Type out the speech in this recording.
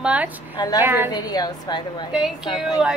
Much. I love your videos, by the way. Thank you.